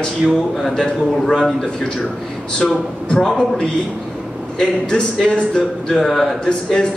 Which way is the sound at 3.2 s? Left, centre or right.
Centre.